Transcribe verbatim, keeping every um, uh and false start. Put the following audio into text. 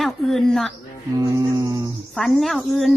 วอื่นเนาะ อืม ฝันแนวอื่น